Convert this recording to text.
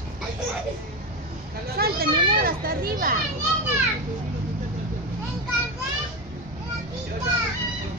Salta, mi amor, hasta arriba.